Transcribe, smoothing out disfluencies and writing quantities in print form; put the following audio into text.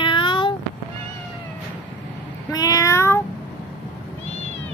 Meow. Meow.